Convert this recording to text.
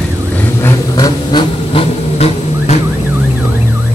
(no speech)